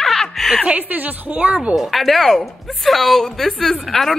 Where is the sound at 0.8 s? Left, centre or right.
Right.